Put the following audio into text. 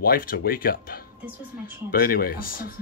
Wife to wake up. This was my chance. But anyways,